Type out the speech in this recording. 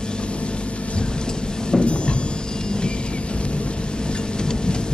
(no speech)